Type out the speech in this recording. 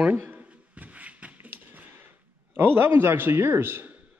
Morning. Oh, that one's actually yours.